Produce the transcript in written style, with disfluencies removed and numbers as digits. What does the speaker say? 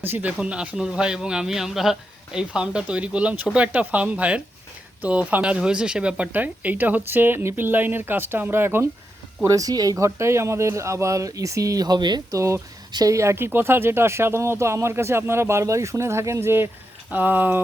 দেখুন আশনুর ভাই এবং আমরা এই ফার্মটা তৈরি করলাম, ছোট একটা ফার্ম ভাইয়ের। তো ফার্ম কাজ হয়েছে সে ব্যাপারটায়। এইটা হচ্ছে নিপিল লাইনের কাজটা আমরা এখন করেছি। এই ঘরটাই আমাদের আবার ইসি হবে। তো সেই একই কথা যেটা সাধারণত আমার কাছে আপনারা বারবারই শুনে থাকেন যে